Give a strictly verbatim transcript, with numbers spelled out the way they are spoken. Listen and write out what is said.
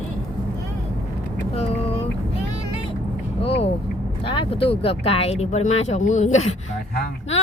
เออ โอ้ตายประตูเกือบไกลดิบริมาสองมือกัน กายทาง เนาะ.